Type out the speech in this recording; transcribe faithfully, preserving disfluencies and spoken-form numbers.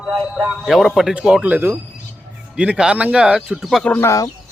ఎవరు పట్టించుకోవట్లేదు. దీని కారణంగా చుట్టుపక్కల ఉన్న